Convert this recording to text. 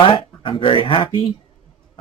I'm very happy.